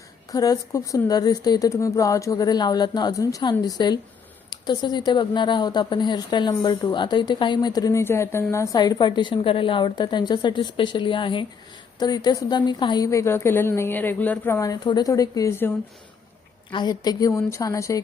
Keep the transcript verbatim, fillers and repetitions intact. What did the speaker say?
खरंच खूप सुंदर दिसते. इथे तुम्ही ब्रॉच वगैरे लावलात ना, अजून छान दिसेल. तसंच इथे बघणार आहोत आपण hairstyle number two. आता इथे काही मैत्रिणी ज्या आहेत त्यांना साईड पार्टिशन करायला आवडतं, त्यांच्यासाठी स्पेशली आहे. तर इथे सुद्धा मी काही वेगळं केलेलं नाही आहे. रेग्युलरप्रमाणे थोडे थोडे केस घेऊन आहेत ते घेऊन छान असे.